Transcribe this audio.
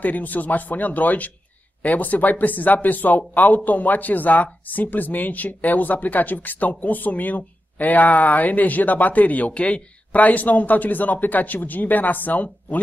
Bateria no seu smartphone Android, você vai precisar, pessoal, automatizar simplesmente os aplicativos que estão consumindo a energia da bateria, ok? Para isso nós vamos estar utilizando o aplicativo de hibernação.